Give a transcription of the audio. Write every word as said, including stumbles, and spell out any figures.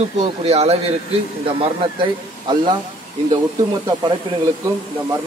போகக்கூடிய அளவிற்கு இந்த மரணத்தை அல்லாஹ் இந்த ஒட்டுமொத்த படைப்பினங்களுக்கும் இந்த மரண.